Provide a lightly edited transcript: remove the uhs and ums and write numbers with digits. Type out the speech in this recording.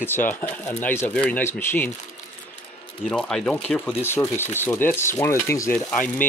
It's a very nice machine. You know, I don't care for these surfaces. So that's one of the things that I may